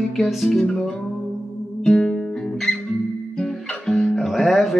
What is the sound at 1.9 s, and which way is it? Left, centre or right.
Music, centre.